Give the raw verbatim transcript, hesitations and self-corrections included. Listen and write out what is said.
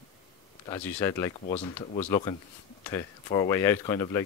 as you said, like wasn't was looking to for a way out, kind of like.